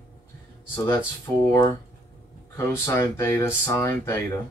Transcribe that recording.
So that's 4 cosine theta sine theta.